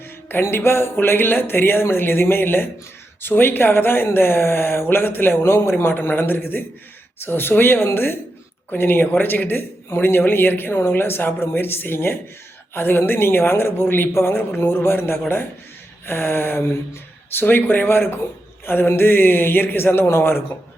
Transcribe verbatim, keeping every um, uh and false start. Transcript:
கண்டிப்பாக உலகில் தெரியாத மனிதர்கள் எதுவுமே இல்லை. சுவைக்காக தான் இந்த உலகத்தில் உணவு முறை மாற்றம் நடந்திருக்குது. ஸோ சுவையை வந்து கொஞ்சம் நீங்கள் குறைச்சிக்கிட்டு முடிஞ்ச வரையிலும் இயற்கையான உணவுகளை சாப்பிட முயற்சி செய்யுங்க. அது வந்து நீங்கள் வாங்குகிற பொருள், இப்போ வாங்குகிற பொருள் நூறுரூபா இருந்தால் கூட சுவை குறைவாக இருக்கும். அது வந்து இயற்கை சார்ந்த உணவாக இருக்கும்.